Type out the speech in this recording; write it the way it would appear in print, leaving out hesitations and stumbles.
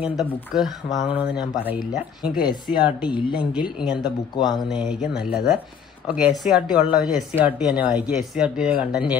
ഇങ്ങനത്തെ ബുക്ക് വാങ്ങണമെന്ന് ഞാൻ പറയില്ല. നിങ്ങൾക്ക് SCERT ഇല്ലെങ്കിൽ ഇങ്ങനത്തെ ബുക്ക് വാങ്ങുന്നതായിരിക്കും നല്ലത്. ഓക്കെ, SCERT ഉള്ളവർ SCERT തന്നെ വായിക്കുക. SCERTയുടെ കണ്ടന്റ്.